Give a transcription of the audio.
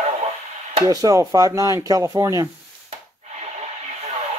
QSL 59 California.